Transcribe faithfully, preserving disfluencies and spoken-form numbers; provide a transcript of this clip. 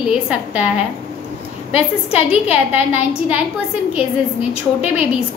ले सकता है। वैसे स्टडी कहता है निन्यानवे परसेंट केसेस में छोटे बेबीज।